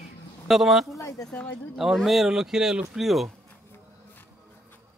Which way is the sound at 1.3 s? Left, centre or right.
Left.